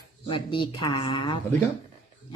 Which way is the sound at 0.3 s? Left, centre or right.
Left.